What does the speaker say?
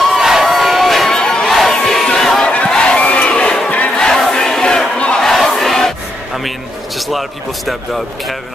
I mean, just a lot of people stepped up. Kevin.